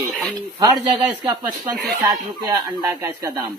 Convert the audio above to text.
हर जगह इसका 55 से 60 रुपया अंडा का इसका दाम।